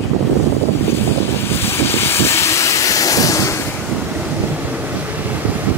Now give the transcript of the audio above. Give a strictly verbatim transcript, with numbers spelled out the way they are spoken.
(no speech)